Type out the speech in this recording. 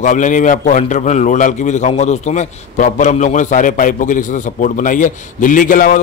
मुकाबले नहीं, मैं आपको 100% लोड डाल के भी दिखाऊंगा दोस्तों। मैं प्रॉपर हम लोगों ने सारे पाइपों की देख सकते सपोर्ट बनाई है। दिल्ली के अलावा।